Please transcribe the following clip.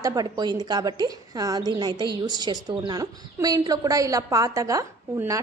పడిపోయింది కాబట్టి దీన్ని అయితే యూస్ చేస్తూ ఉన్నాను. మీ ఇంట్లో కూడా ఇలా పాతగా ఉన్న